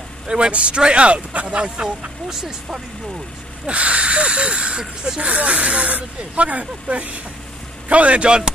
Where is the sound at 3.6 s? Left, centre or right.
Right.